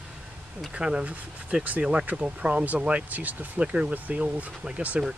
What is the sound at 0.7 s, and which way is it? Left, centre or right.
Speech, right.